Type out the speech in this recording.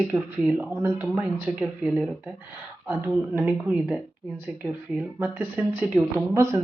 Feel, ಅವನಲ್ಲಿ ತುಂಬ insecure feel ಇರುತ್ತೆ. ಅದು ನನಗೂ ಇದೆ ಇನ್ಸೆಕ್ಯೂರ್ ಫೀಲ್. ಮತ್ತು ಸೆನ್ಸಿಟಿವ್, ತುಂಬ.